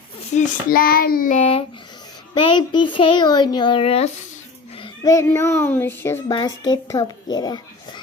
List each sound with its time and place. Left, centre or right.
0.3 s child singing: left
2.3 s a child's voice: centre